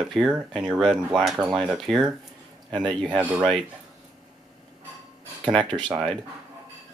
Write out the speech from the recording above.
Up here, and your red and black are lined up here, and that you have the right connector side.